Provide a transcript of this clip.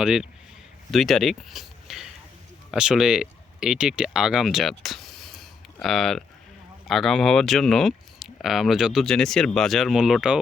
জানুয়ারির 2 তারিখ। আসলে এইটি একটি আগাম জাত, আর আগাম হওয়ার জন্য আমরা যতদূর জেনেছি এর বাজার মূল্যটাও।